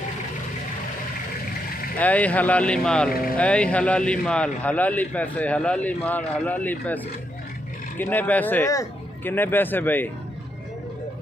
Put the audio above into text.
ऐ हलाली माल, ऐ हलाली माल, हलाली पैसे, हलाली माल, हलाली पैसे। किन्ने पैसे, किन्ने पैसे भाई?